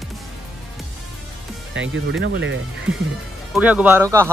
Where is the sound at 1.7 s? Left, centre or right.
Right.